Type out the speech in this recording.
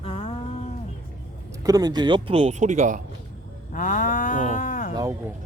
아. 그러면 이제 옆으로 소리가 아. 나오고.